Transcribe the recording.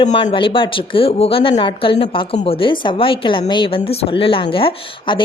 பெருமான் வழிபாட்டிற்கு உகந்த நாட்கள்னு பார்க்கும்போது செவ்வாய்க்கிழமை வந்து சொல்லலாங்க. அதே.